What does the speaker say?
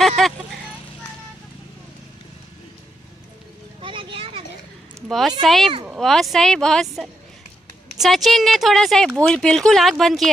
बहुत सही, बहुत सही, बहुत सही। सचिन ने थोड़ा सा बिल्कुल आंख बंद किया।